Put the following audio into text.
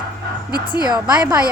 Bitiyor. Bay bay.